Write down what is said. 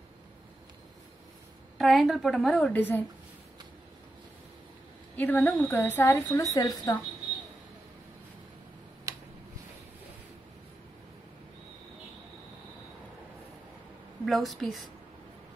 Triangle போட்ட மாதிரி ஒரு டிசைன். இது வந்து உங்களுக்கு சாரீ ஃபுல்லும் செல்ஃப் தான். Blouse piece.